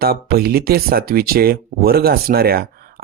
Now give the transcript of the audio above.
पहिली ते सातवीचे वर्ग असणाऱ्या.